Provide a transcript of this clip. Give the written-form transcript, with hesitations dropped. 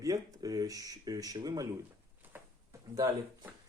Об'єкт, що ви малюєте. Далі.